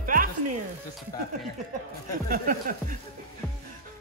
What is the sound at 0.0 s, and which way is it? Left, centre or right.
Music, right.